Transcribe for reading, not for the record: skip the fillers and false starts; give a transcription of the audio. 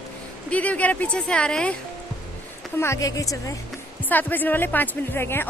दीदी वगैरह पीछे से आ रहे हैं, हम आगे आगे चल रहे हैं। 7 बजने वाले 5 मिनट रह गए हैं।